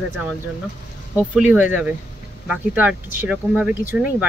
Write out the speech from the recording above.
গেছে আমার জন্য, হোপফুলি হয়ে যাবে। বাকি তো আর সেরকম ভাবে কিছু নেই।